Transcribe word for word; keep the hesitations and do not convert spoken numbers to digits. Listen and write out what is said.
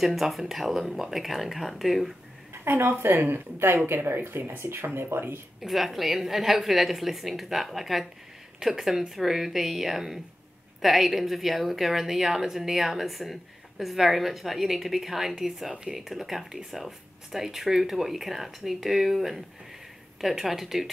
Often tell them what they can and can't do. And often they will get a very clear message from their body. Exactly, and, and hopefully they're just listening to that. Like I took them through the um, the eight limbs of yoga and the yamas and niyamas, and it was very much like, you need to be kind to yourself, you need to look after yourself, stay true to what you can actually do, and don't try to do